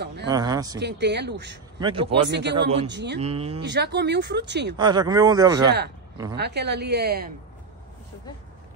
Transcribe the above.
Né? Aham, sim. Quem tem é luxo. Eu Como é que pode, né? Tá consegui uma acabando. mudinha e já comi um frutinho. Ah, já comeu um dela já? Já. Uhum. Aquela ali é... Deixa eu ver.